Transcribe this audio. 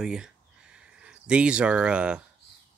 These are